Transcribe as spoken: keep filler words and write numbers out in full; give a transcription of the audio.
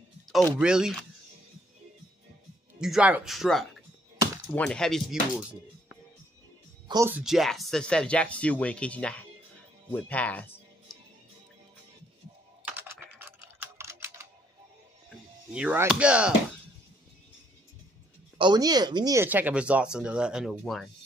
Oh, really? You drive a truck. One of the heaviest vehicles. Close to Jack. So Jack still win in case you not went past. Here I go. Oh, we need to, we need to check the results on the on the one.